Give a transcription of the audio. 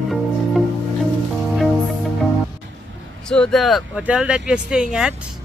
So the hotel that we are staying at